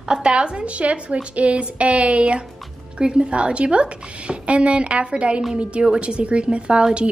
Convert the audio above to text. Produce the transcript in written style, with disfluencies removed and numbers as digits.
A Thousand Ships, which is a Greek mythology book, and then Aphrodite Made Me Do It, which is a Greek mythology